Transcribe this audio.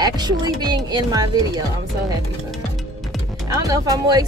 Actually being in my video. I'm so happy for her. I don't know if I'm more